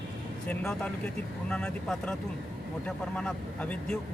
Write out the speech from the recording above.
सेनगाव तालुक्यातील पूर्णा नदी पात्रातून मोठ्या प्रमाणात अवैध.